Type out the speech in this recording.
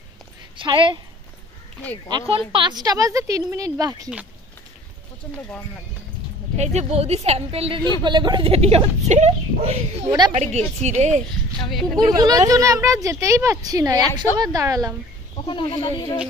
এখন 5টা বাজতে 3 মিনিট বাকি। প্রচন্ড গরম লাগছে। এই যে বৌদি স্যাম্পেল নিয়ে বলে করে যেতে হচ্ছে। ওরা গেছি রে। কুকুরগুলোর জন্য আমরা যেতেই পারছি না, 100 বার দাঁড়ালাম। কখন।